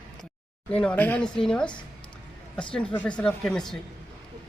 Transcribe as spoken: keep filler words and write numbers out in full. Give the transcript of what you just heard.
నేను అనగాని Srinivas, Assistant Professor of Chemistry.